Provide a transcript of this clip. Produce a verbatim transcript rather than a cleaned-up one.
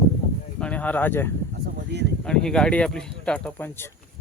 आणि हा राज आहे आणि ही गाडी आहे आपली टाटा पंच.